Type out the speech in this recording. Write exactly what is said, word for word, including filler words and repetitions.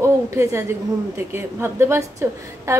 ও উঠেছে আজ ঘুম থেকে, ভাবতে পারছো? তার।